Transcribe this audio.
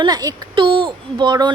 না একটু বড়।